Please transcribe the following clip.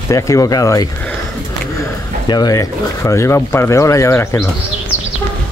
Te has equivocado ahí. Ya ves, cuando lleva un par de horas ya verás que no.